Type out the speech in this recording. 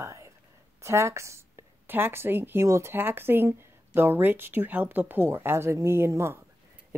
Taxing, he will taxing the rich to help the poor, as in me and Mom.